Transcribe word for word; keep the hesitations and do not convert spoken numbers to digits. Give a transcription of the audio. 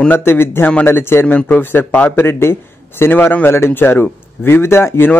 ఉన్నత విద్యా మండలి చైర్మన్ ప్రొఫెసర్ పాపిరెడ్డి శనివారం వెల్లడించారు. వివిధ యూనివర్సిటీ.